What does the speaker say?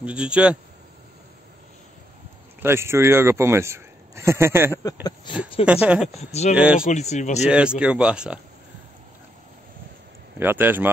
Widzicie? Teściu i jego pomysły. Drzewo w okolicy i Jest kiełbasa. Ja też mam.